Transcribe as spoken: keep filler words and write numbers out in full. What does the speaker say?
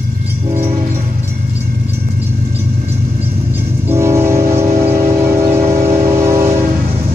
(no speech)